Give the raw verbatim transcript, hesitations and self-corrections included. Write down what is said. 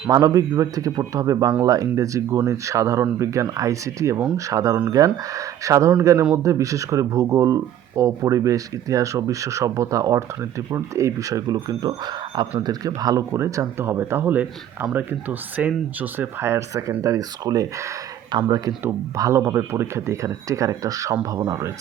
মানবিক বিভাগ থেকে পড়তে হবে বাংলা, ইংরেজি, গণিত, সাধারণ বিজ্ঞান, আইসিটি এবং সাধারণ জ্ঞান। সাধারণ জ্ঞানের মধ্যে বিশেষ করে ভূগোল ও পরিবেশ, ইতিহাস ও বিশ্ব সভ্যতা, অর্থনীতি, এই বিষয়গুলো কিন্তু আপনাদেরকে ভালো করে জানতে হবে। তাহলে আমরা কিন্তু Saint Joseph higher secondary স্কুলে আমরা কিন্তু ভালোভাবে পরীক্ষা দিয়ে এখানে টেকার একটা সম্ভাবনা রয়েছে।